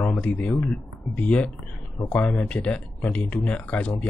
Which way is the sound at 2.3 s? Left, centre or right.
Centre.